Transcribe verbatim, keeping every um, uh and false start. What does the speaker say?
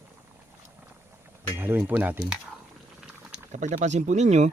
Then haluin po natin. Kapag napansin po ninyo,